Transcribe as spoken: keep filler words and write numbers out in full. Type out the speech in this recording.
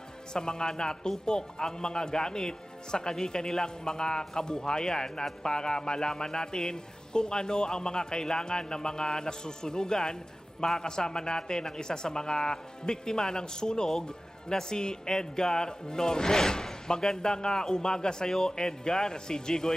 Sa mga natupok ang mga gamit sa kani-kanilang mga kabuhayan at para malaman natin kung ano ang mga kailangan ng mga nasusunugan, makakasama natin ang isa sa mga biktima ng sunog na si Edgar Norbe. Magandang ah, umaga sa iyo, Edgar. Si Jigoy.